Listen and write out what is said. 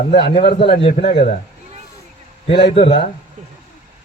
అన్ని వరుసలు అని చెప్పినా కదా, ఫీల్ అవుతుర్రా?